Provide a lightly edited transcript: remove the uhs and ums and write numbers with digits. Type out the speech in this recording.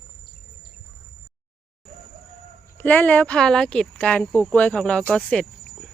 และแล้วภารกิจการปลูกกล้วยของเราก็เสร็จ